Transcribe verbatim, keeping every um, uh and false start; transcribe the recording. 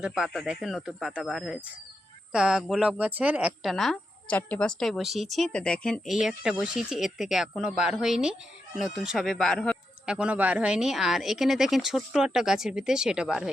পাতা দেখেন, নতুন পাতা বার হয়েছে। তা গোলাপ গাছের একটা না চারটে পাঁচটাই বসিয়েছি। তা দেখেন এই একটা বসিয়েছি, এর থেকে এখনও বার হয়নি, নতুন সবে বার হয়, এখনও বার হয়নি। আর এখানে দেখেন ছোট্ট একটা গাছের ভিতরে সেটা বার হয়ে।